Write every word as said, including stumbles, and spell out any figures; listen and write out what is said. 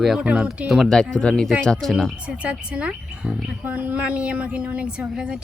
এখন আর তোমার দায়িত্বটা নিতে চাচ্ছে না। চাচ্ছে না। এখন মামি আমাকে নিয়ে অনেক ঝগড়াঝাটি।